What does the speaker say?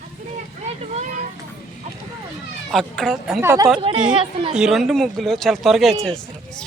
అక్కడ ఎంత ఈ రెండు ముగ్గులు చాలా త్వరగా వేసేస్తారు.